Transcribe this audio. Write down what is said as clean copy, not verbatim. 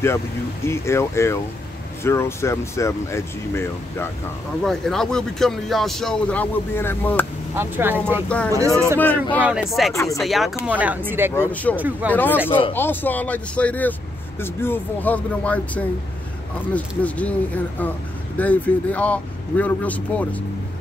WELL077@gmail.com. All right, and I will be coming to y'all shows, and I will be in that mug. I'm trying to take. Well, this is some True Grown and Sexy, so y'all come on out and see that group. Sure. And True Grown and Sexy. Also, I'd like to say this beautiful husband and wife team, Miss Jean and Dave here, they are real to real supporters.